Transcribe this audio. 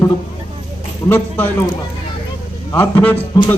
ఇప్పుడు ఉన్నత స్థాయిలో ఉన్నారు. కార్పొరేట్ స్కూల్లో.